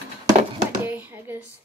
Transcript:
It's my day, I guess.